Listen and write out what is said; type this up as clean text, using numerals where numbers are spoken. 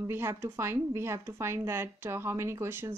We have to find that how many questions.